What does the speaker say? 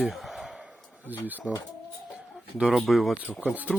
Звісно, доробив оцю конструкцію.